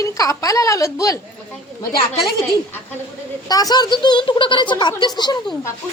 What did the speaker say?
कापायला लावलं बोल. म्हणजे आखायला किती? तासावर तू तुकडं करायचं, कापतेस कशाला तू?